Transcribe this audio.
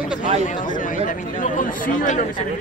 No conciben lo que significa.